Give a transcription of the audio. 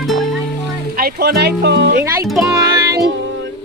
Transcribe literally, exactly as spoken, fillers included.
iPhone, iPhone. In iPhone.